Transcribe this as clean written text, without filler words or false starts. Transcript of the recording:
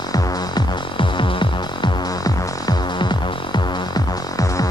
(no speech)